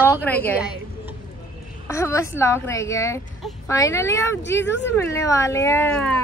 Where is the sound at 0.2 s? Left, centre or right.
Centre.